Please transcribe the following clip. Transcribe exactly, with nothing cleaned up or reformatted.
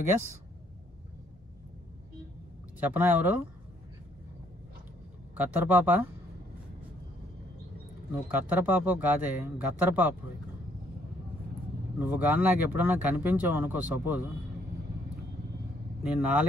Guess చెప్పనా ఎవరు? కత్తెర పాప. నువ్వు కత్తెర పాప కాదే, గత్తర పాప. నువ్వు కానీ నాకు ఎప్పుడన్నా కనిపించావు అనుకో సపోజ్, నేను నాలుగు.